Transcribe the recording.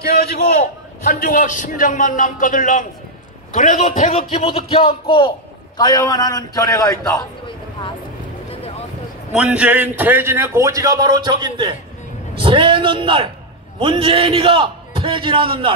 깨어지고 한 조각 심장만 남거들랑 그래도 태극기 부득 껴안고 가야만 하는 견해가 있다. 문재인 퇴진의 고지가 바로 적인데 새는 날 문재인이가 퇴진하는 날.